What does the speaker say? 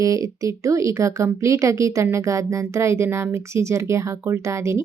ಎತ್ತಿಟ್ಟು ಈಗ ಕಂಪ್ಲೀಟಾಗಿ ತಣ್ಣಗಾದ ನಂತರ ಇದನ್ನು ಮಿಕ್ಸಿ ಜಾರ್ಗೆ ಹಾಕ್ಕೊಳ್ತಾ ಇದ್ದೀನಿ.